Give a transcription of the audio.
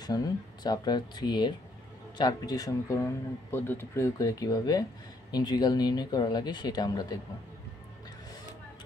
Chapter 3 এর চার পিঠের সমীকরণ পদ্ধতি প্রয়োগ করে কিভাবে ইন্টিগ্রাল নির্ণয় করা লাগে সেটা আমরা দেখব।